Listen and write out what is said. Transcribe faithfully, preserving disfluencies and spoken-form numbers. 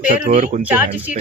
పేరుని కొంచెం charge sheet.